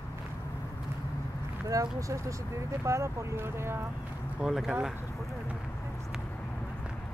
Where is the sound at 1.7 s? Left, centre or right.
Right.